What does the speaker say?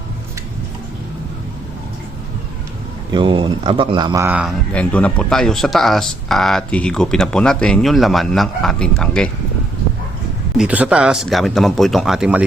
Yun, abang lamang. Then doon na po tayo sa taas at hihigupin na po natin yung laman ng ating tangke. Dito sa taas, gamit naman po itong ating maliit.